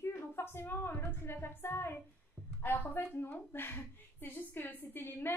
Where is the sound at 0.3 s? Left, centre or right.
Left.